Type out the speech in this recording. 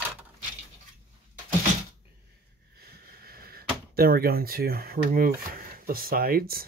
Then we're going to remove the sides.